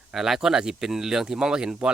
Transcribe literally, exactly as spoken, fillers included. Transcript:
อ่าหลายคนอาจจะเป็นเรื่องที่มองว่าเห็นบ่